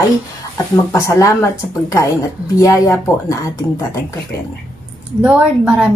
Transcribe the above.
At magpasalamat sa pagkain at biyaya po na ating tatanggapin. Lord, maraming